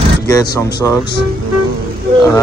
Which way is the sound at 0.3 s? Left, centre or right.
Centre.